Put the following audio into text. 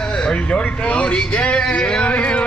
Are you Yodi family? Yodi gang. Yeah.